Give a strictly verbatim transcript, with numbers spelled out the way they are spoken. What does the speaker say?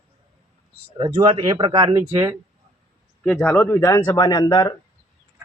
રજૂઆત એ પ્રકારની છે કે ઝાલોદ વિધાનસભાની અંદર.